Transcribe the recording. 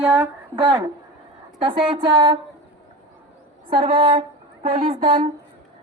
गण तसेच सर्व पोलीस दल.